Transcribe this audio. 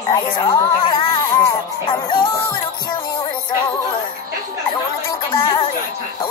It's all I have. I know it'll kill me when it's over. I don't wanna think about it.